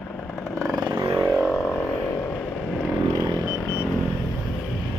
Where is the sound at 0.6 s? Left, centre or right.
Right.